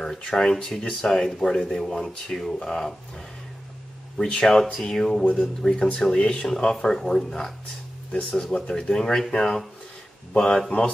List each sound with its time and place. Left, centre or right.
0.0 s speech: centre
4.2 s speech: centre